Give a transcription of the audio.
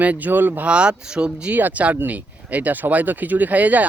ঝোল, ভাত, সবজি আর চাটনি। এইটা সবাই তো খিচুড়ি খাইয়ে যায়।